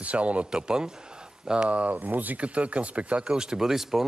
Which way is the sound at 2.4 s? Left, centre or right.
Right.